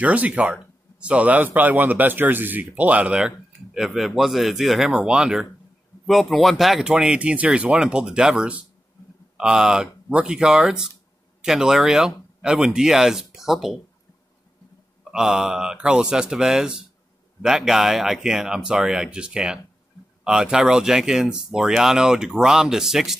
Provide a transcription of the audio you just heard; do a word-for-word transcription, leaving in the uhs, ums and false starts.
Jersey card. So that was probably one of the best jerseys you could pull out of there. If it wasn't, it's either him or Wander. We opened one pack of twenty eighteen Series one and pulled the Devers. Uh, rookie cards, Candelario, Edwin Diaz, purple. Uh, Carlos Estevez. That guy, I can't, I'm sorry, I just can't. Uh, Tyrell Jenkins, Laureano, DeGrom to sixty.